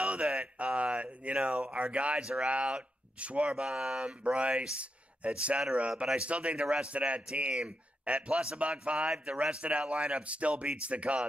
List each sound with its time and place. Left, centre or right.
0.0 s speech: right
1.8 s speech: right